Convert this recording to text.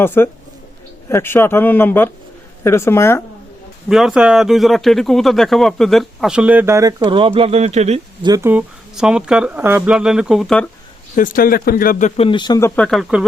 আছে 158 নাম্বার, এটা হচ্ছে মায়া। ভিউয়ার্স, দুই জোড়া টেডি কবুতর দেখাবো আপনাদের। আসলে ডাইরেক্ট র ব্লাড লাইনের টেডি, যেহেতু চমৎকার ব্লাড লাইনের কবুতর, স্টাইল দেখবেন, গ্রাফ দেখবেন, নিঃসন্দেহে আপনারা কালেক্ট করবেন।